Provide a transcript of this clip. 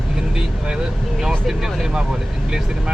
ഹിന്ദി, അതായത് north Indian cinema പോലെ, English cinema.